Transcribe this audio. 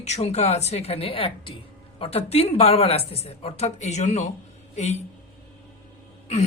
সংখ্যা আছে এখানে একটি, অর্থাৎ 3 বারবার আসতেছে, অর্থাৎ এই জন্য এই।